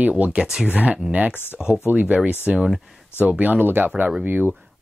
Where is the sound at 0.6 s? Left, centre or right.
Right.